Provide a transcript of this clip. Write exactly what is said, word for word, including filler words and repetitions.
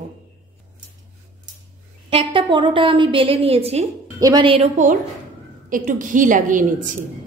একটা পরোটা আমি বেলে নিয়েছি, এবার এর ওপর একটু ঘি লাগিয়ে নিচ্ছি।